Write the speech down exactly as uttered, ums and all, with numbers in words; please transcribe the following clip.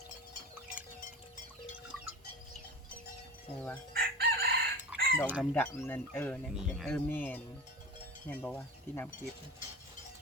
ใช่วะ ดอกดำๆนั่นเออเนี่ย นี่ไง เออแม่นแม่นบอกว่าที่น้ำเก็บ